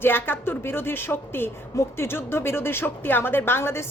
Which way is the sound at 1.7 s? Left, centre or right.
Left.